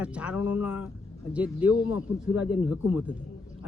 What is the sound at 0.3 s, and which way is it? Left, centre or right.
Speech, left.